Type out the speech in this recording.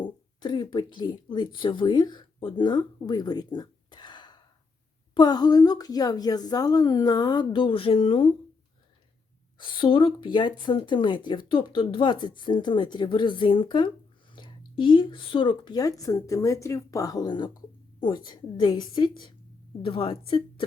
Три петлі лицьових, одна виворітна. Паголинок я в'язала на довжину 45 см, тобто 20 см резинка і 45 см паголинок. Ось 10, 20,